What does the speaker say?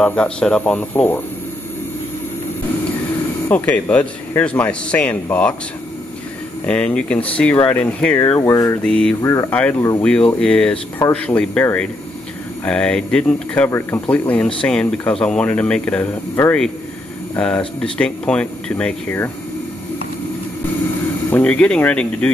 I've got set up on the floor. Okay, buds, here's my sandbox. And you can see right in here where the rear idler wheel is partially buried. I didn't cover it completely in sand because I wanted to make it a very distinct point to make here. When you're getting ready to do